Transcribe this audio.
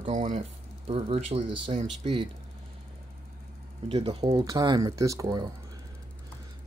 Going at virtually the same speed. We did the whole time with this coil.